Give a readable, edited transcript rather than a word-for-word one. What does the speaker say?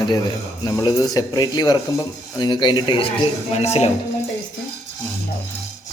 അതെ അതെ, നമ്മളിത് സെപ്പറേറ്റ്ലി വറക്കുമ്പം നിങ്ങൾക്ക് അതിന്റെ ടേസ്റ്റ് മനസ്സിലാവും. ടേസ്റ്റ് ഉണ്ടാവും.